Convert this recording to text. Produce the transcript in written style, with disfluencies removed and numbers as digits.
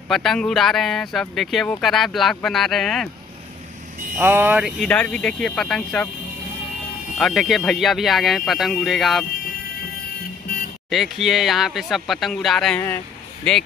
पतंग उड़ा रहे हैं सब, देखिए वो कर रहा है ब्लॉग बना रहे हैं। और इधर भी देखिए पतंग सब, और देखिए भैया भी आ गए हैं, पतंग उड़ेगा अब। देखिए यहाँ पे सब पतंग उड़ा रहे हैं। देख।